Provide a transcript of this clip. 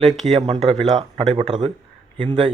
இலக்கிய மன்ற விழா நடைபெற்றது. இந்த